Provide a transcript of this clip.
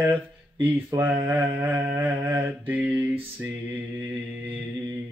F, E flat, D, C.